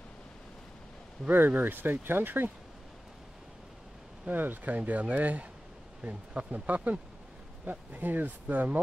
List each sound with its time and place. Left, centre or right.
1.3 s speech: right
4.3 s speech: right